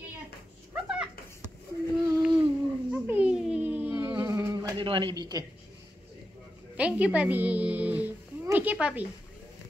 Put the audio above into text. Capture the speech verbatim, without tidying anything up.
Papa. Puppy. I didn't want to be. Thank you, puppy. Thank you, puppy.